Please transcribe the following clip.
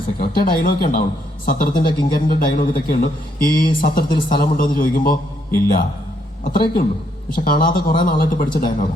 ഒക്കെ ഒറ്റ ഡയലോഗൊക്കെ ഉണ്ടാവുള്ളൂ. സത്രത്തിന്റെ കിങ്കരന്റെ ഡയലോഗ് ഇതൊക്കെ ഉള്ളൂ. ഈ സത്രത്തിൽ സ്ഥലമുണ്ടോ എന്ന് ചോദിക്കുമ്പോൾ ഇല്ല, അത്രയൊക്കെ ഉള്ളൂ. പക്ഷെ കാണാതെ കുറെ നാളായിട്ട് പഠിച്ച ഡയലോഗാണ്.